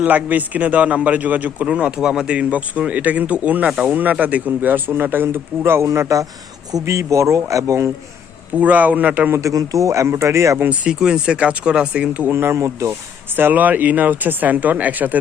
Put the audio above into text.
লাগবে স্ক্রিনে দেওয়া নাম্বারে যোগাযোগ করুন অথবা আমাদের ইনবক্স করুন। এটা কিন্তু ওড়নাটা দেখুন ভিউয়ার্স, ওড়নাটা কিন্তু পুরা ওড়নাটা খুবই বড় এবং পুরা ওড়নাটার মধ্যে কিন্তু এমব্রয়ডারি এবং সিকোয়েন্সের কাজ করা আছে কিন্তু ওড়নার মধ্যেও। সালোয়ার ইনার হচ্ছে স্যান্টন একসাথে।